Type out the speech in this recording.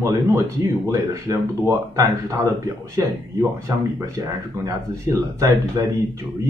莫雷诺给予武磊的时间不多，但是他的表现与以往相比吧，显然是更加自信了。在比赛第91。